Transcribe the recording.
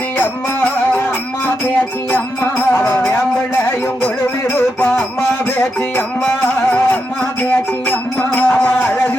அம்மா. அம்மா பேச்சி அம்மா. அவ வேம்பிளையும் கொழுவிருப்பா அம்மா பேச்சி அம்மா. அம்மா பேச்சி அம்மா. அவ அழகு.